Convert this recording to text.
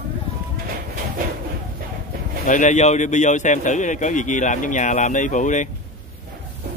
Đây, đây vô đi, vô xem thử có việc gì làm trong nhà làm đi, phụ đi.